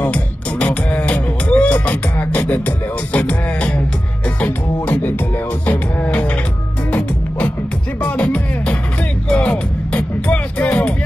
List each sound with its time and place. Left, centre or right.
0.0 s music: centre